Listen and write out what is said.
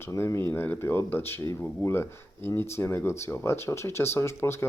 Zjednoczonymi i najlepiej oddać się i w ogóle i nic nie negocjować. Oczywiście Sojusz Polski.